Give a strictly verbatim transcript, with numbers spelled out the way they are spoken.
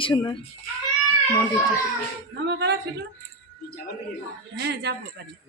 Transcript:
সুন্দর মন্দিরটা। হ্যাঁ, যাবো।